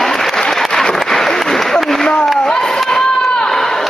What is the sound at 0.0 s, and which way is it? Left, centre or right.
Applause, centre.